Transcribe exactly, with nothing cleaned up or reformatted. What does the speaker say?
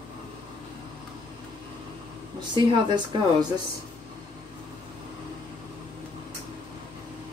We'll see how this goes. This.